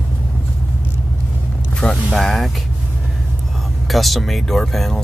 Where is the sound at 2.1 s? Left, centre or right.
Centre.